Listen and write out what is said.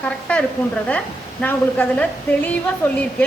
கரெக்டாக இருக்குன்றத நான் உங்களுக்கு அதில் தெளிவாக சொல்லியிருக்கேன்.